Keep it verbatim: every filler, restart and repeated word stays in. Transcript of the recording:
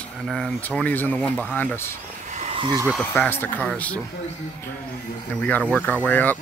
And then Tony's in the one behind us. He's with the faster cars, so. And we gotta work our way up.